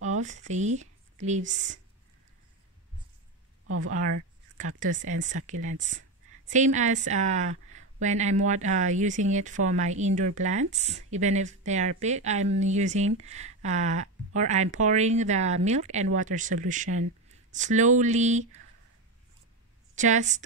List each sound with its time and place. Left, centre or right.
0.0 s speech: right
3.6 s speech: right
4.6 s a woman's voice: right
20.0 s a woman's voice: right